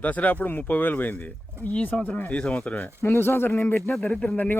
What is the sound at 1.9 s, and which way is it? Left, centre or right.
Speech, left.